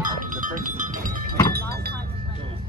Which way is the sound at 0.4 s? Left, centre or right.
Right.